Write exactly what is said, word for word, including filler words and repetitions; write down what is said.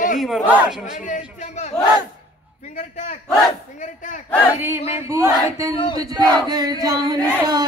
यही मर्दों की शमशीर। Finger attack, finger attack. मेरे महबूब वतन तुझ पे अगर जान।